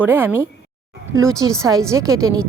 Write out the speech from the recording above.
করে আমি লুচির সাইজে কেটে নিচ্ছি।